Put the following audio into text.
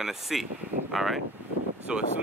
Gonna see. All right. So as soon